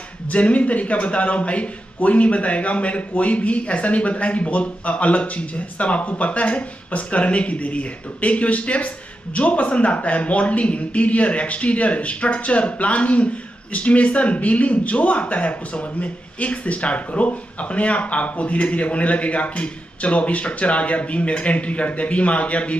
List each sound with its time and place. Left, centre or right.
0.3 s a man's voice: left